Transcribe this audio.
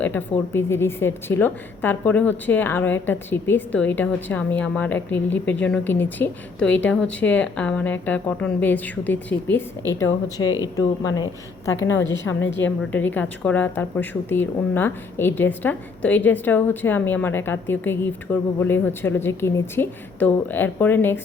এটা 4 পিসেরই সেট ছিল। তারপরে হচ্ছে আরও একটা 3 পিস। তো এটা হচ্ছে আমি আমার এক রিলেটিভের জন্য কিনেছি। তো এটা হচ্ছে মানে একটা কটন বেস সুতি 3 পিস। এটাও হচ্ছে একটু মানে থাকে না ওই যে সামনে যে এমব্রয়ডারি কাজ করা, তারপর সুতির ওড়না, এই ড্রেসটা। তো এই ড্রেসটাও হচ্ছে আমি আমার এক আত্মীয়কে গিফট করব বলে হচ্ছে হলো যে কিনেছি। তো এরপরে নেক্সট।